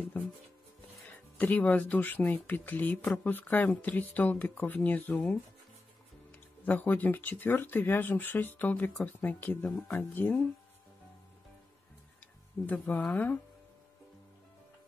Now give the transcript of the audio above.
3 воздушные петли, пропускаем 3 столбика внизу, заходим в четвертый, вяжем 6 столбиков с накидом. 1, 2,